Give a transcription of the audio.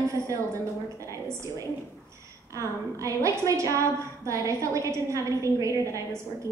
Unfulfilled in the work that I was doing. I liked my job, but I felt like I didn't have anything greater that I was working.